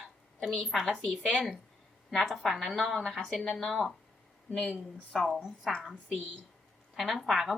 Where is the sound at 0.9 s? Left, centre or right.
Centre.